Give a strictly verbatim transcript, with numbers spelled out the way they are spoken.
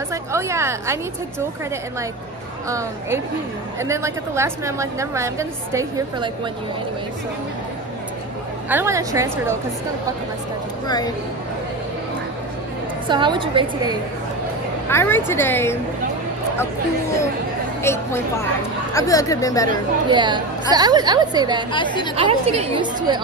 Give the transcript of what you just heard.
Was like, oh yeah, I need to take dual credit and like um, A P. And then like at the last minute, I'm like, never mind, I'm gonna stay here for like one year anyway. So I don't want to transfer though, because it's gonna fuck up my schedule. Right. So how would you rate today? I rate today a cool eight point five. I feel like it could have been better. Yeah. So I would I would say that. I seen a I have to get used to it.